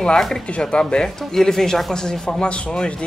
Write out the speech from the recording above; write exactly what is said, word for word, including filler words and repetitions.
Lacre que já está aberto e ele vem já com essas informações de